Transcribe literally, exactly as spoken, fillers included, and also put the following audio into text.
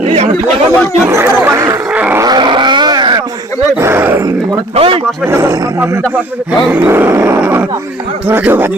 তোরা কেউ।